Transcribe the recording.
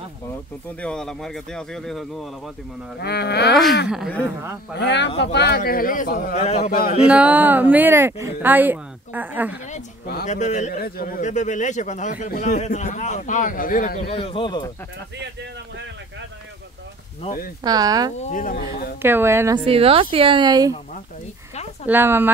Cuando Tuntún dijo a la mujer que tiene así, le hizo el nudo a la Fátima en la garganta. Ajá, papá, que se le hizo. No, mire, ahí. Como que es bebé leche cuando sabe que el volado es naranjado. Así le colgó yo solo. Pero sí, ya tiene la mujer en la casa, amigo, con todo. No. Ah, Sí, la mamá. Qué bueno, sí, dos tiene ahí. La mamá está ahí. La mamá.